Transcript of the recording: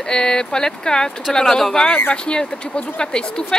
Paletka czekoladowa, właśnie, czy podróbka tej stufek.